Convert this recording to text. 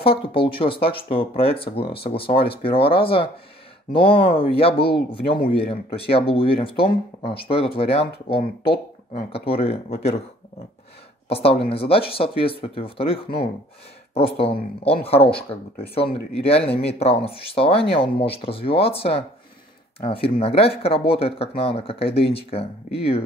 По факту получилось так, что проект согласовали с первого раза, но я был в нем уверен. То есть я был уверен в том, что этот вариант, он тот, который, во-первых, поставленной задаче соответствует, и, во-вторых, ну, просто он хорош, как бы. То есть он реально имеет право на существование, он может развиваться, фирменная графика работает как надо, как айдентика, и